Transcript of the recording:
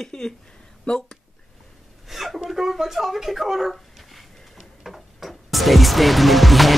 Nope. I'm gonna go in my Tamaki corner. Steady standing empty handed.